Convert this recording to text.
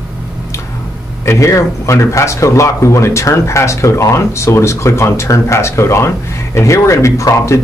And here under passcode lock, we want to turn passcode on. So we'll just click on turn passcode on. And here we're going to be prompted.